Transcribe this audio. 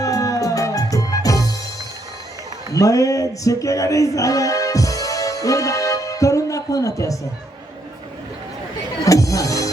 मैं झुकेगा नहीं साला. एकदा करून दाखवा ना ते असं. हा.